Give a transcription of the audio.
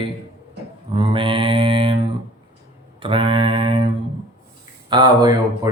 Main, ત્રણ, આ અવયવ.